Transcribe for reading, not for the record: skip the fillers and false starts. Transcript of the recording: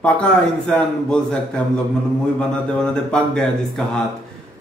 पका इंसान बोल सकते हैं हम लोग, मतलब मूवी बनाते बनाते पक गया जिसका हाथ।